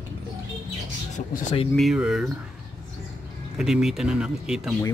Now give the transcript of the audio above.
So kung sa side mirror, kalimitan na nakikita mo.